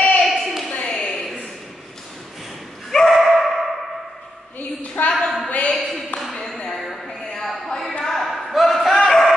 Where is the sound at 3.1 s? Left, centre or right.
Centre.